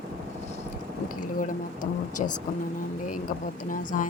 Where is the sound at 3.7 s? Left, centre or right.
Left.